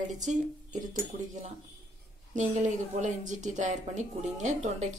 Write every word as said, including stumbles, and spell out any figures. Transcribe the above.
அடித்து இருத்து குடிக்கலாம். நீங்களும் இது போல் இஞ்சி டீ தயார் பண்ணி குடிங்க. தொண்டைக்கு.